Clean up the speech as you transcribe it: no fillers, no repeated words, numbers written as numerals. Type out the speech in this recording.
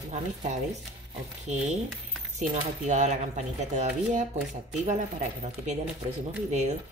Tus amistades, ok. Si no has activado la campanita todavía, pues actívala para que no te pierdas los próximos videos.